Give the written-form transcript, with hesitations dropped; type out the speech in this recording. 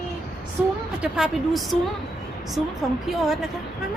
ซุ้มจะพาไปดูซุ้ม ซุ้มของพี่ออสนะคะมา